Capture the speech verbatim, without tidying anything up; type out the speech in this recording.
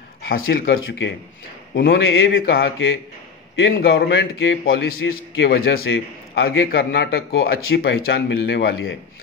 हासिल कर चुके हैं। उन्होंने ये भी कहा कि इन गवर्नमेंट के पॉलिसीज़ के वजह से आगे कर्नाटक को अच्छी पहचान मिलने वाली है।